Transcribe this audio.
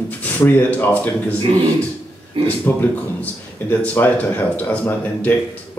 Friert auf dem Gesicht des Publikums in der zweiten Hälfte, als man entdeckt.